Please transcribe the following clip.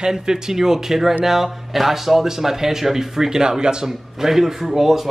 10, 15-year-old kid right now and I saw this in my pantry, I'd be freaking out. We got some regular fruit roll-ups.